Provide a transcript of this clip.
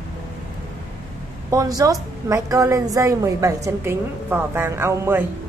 Ponzos máy cơ lên dây 17 chân kính, vỏ vàng AU10.